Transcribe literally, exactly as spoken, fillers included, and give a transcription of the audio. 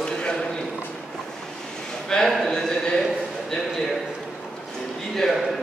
Aux États-Unis, afin de les aider à devenir des leaders.